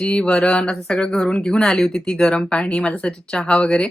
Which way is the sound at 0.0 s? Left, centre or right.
Centre.